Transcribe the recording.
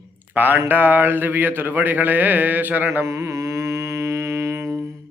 ఆండాళ్ దివ్య తిరువడిగళే శరణం.